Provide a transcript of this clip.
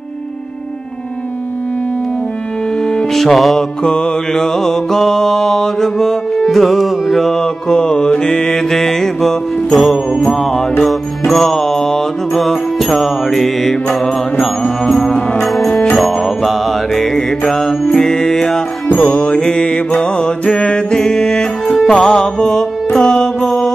সকল গর্ব দূর করে দেব, তোমার গর্ব ছাড়িব না। সবারে ডাকিয়া কহিব যেদিন পাব তব।